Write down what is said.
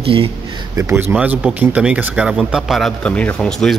Aqui. Depois mais um pouquinho também, que essa caravana tá parada também, já faz uns 2